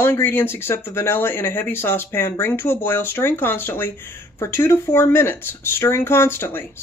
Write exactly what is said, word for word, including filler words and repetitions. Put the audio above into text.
All ingredients except the vanilla in a heavy saucepan. Bring to a boil, stirring constantly for two to four minutes, stirring constantly.